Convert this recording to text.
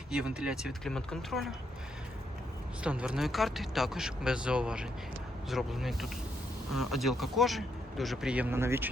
Є вентиляція від клімат-контролю. Стан дверної карти також без зауважень. Зроблений тут отделка кожи, дуже приємно на відчуття.